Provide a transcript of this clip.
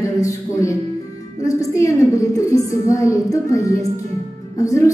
В школе. У нас постоянно были то фестивали, то поездки. А взрослые